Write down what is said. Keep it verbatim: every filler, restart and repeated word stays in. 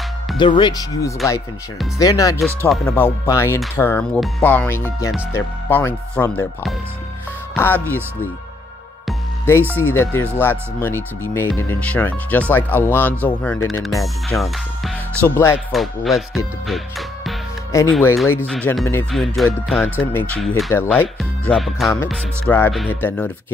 The rich use life insurance. They're not just talking about buying term or borrowing against their, borrowing from their policy. Obviously, they see that there's lots of money to be made in insurance, just like Alonzo Herndon and Magic Johnson. So black folk, let's get the picture. Anyway, ladies and gentlemen, if you enjoyed the content, make sure you hit that like, drop a comment, subscribe, and hit that notification.